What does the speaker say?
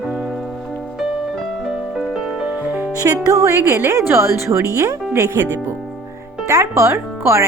সেদ্ধ হয়ে গেলে জল ঝরিয়ে রেখে দেব। তারপর কড়াই।